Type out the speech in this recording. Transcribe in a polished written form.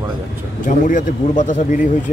করা যাচ্ছে। জামুরিয়াতে গুড় বাতাসা বিলি হয়েছে।